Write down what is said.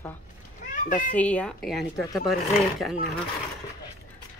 بس هي يعني تعتبر زي كأنها.